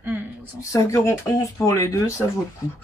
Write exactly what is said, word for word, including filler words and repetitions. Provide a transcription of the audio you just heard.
cinq euros onze pour les deux, ça vaut le coup.